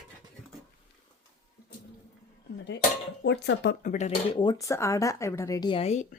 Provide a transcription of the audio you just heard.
നമ്മുടെ ഓട്സപ്പം ഇവിടെ ready, oats അട ഇവിടെ റെഡിയായി.